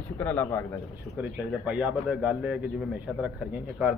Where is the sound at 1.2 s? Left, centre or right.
Centre.